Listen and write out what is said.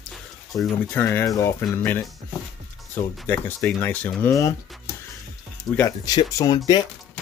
So you're gonna be turning that off in a minute so that can stay nice and warm. We got the chips on deck.